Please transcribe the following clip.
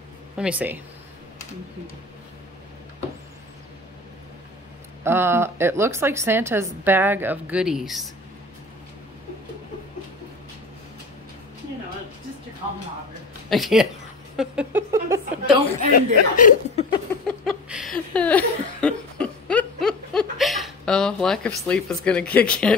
Let me see. It looks like Santa's bag of goodies. You know, just your alma mater. Yeah. Don't end it. Oh, lack of sleep is going to kick in.